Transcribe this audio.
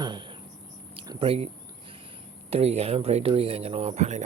Break 3ကန် break 3ကန်ကျွန်တော်ဖမ်းလိုက်တာ။